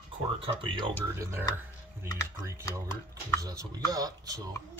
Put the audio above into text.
Quarter cup of yogurt in there. I'm going to use Greek yogurt because that's what we got. So.